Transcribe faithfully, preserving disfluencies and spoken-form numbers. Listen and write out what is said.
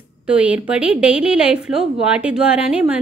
తో ఏర్పడి డైలీ లైఫ్లో వాటి ద్వారానే మన.